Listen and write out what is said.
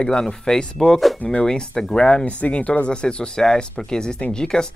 Lá no Facebook, no meu Instagram, me siga em todas as redes sociais, porque existem dicas.